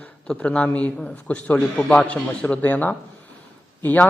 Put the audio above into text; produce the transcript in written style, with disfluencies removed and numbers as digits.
то принаймні в костьолі побачимось, родина. І я